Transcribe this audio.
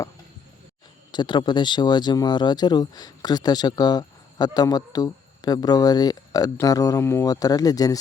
ಛತ್ರಪತಿ ಶಿವಾಜಿ ಮಹಾರಾಜರು ಕ್ರಿಸ್ತ ಶಕ 19 ಫೆಬ್ರವರಿ 1630ರಲ್ಲಿ.